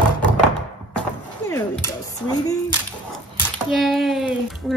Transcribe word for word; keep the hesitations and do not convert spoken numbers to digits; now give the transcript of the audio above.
There we go, sweetie. Yay. We're